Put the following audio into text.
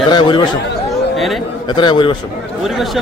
എത്രയാ ഭൂരിപക്ഷം? എങ്ങനെ? എത്രയാ ഭൂരിപക്ഷം? ഭൂരിപക്ഷം.